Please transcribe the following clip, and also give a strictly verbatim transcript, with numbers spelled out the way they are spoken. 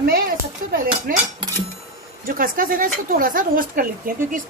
मैं सबसे पहले अपने जो खसखस है ना इसको थोड़ा सा रोस्ट कर लेती हूँ, क्योंकि।